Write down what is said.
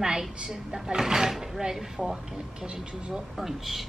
Night, da paleta Ready For, que a gente usou antes.